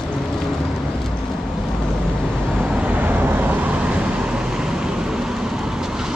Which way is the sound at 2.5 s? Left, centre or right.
Right.